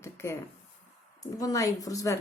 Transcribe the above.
Таке. Вона і в розвернутому.